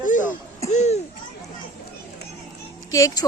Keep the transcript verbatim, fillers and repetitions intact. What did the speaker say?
Cake.